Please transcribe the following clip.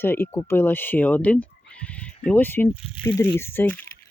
І купила ще один. І ось він підріс цей.